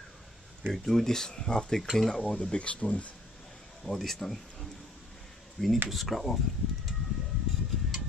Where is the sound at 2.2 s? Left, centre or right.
Left.